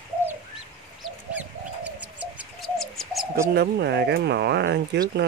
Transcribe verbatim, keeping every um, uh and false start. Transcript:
Cúm núm là cái mỏ trước nó.